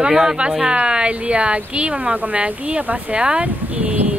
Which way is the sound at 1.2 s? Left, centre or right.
Right.